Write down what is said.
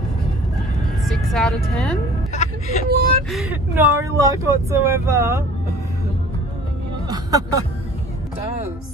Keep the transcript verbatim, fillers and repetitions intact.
Six out of ten? What? No luck whatsoever. It does.